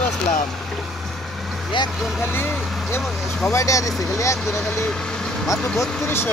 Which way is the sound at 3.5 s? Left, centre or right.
Left.